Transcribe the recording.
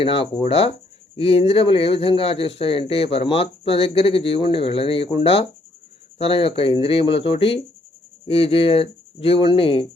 అయినా కూడా ఈ ఇంద్రియములు ఏ విధంగా చేస్తాయంటే పరమాత్మ దగ్గరికి జీవుణ్ణి వెళ్ళనీయకుండా తన యొక్క ఇంద్రియములతోటి ఈ జీవుణ్ణి.